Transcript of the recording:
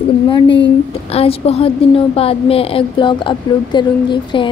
Good morning. आज बहुत दिनों बाद मैं एक ब्लॉग अपलोड करूंगी फ्रेंड।